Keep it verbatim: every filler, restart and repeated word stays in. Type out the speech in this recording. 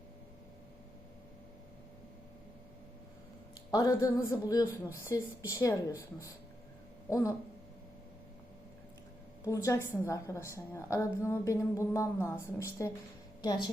Aradığınızı buluyorsunuz. Siz bir şey arıyorsunuz. Onu bulacaksınız arkadaşlar. Yani aradığımı benim bulmam lazım. İşte gerçek.